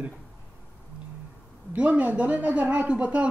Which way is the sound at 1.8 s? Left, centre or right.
Right.